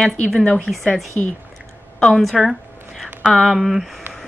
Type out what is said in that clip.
Even though he says he owns her.